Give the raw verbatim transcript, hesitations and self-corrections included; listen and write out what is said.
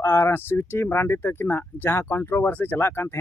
और स्वीटी मरांडी तकिना जहां कंट्रोवर्सी चलाक कान।